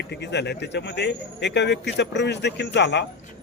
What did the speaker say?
बैठकी झाल्या, त्याच्यामध्ये एका व्यक्तीचा प्रवेश देखील झाला.